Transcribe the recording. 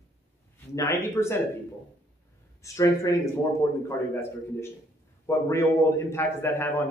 90% of people, strength training is more important than cardiovascular conditioning. What real world impact does that have on